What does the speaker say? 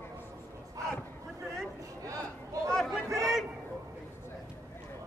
Whip it in! Whip it in!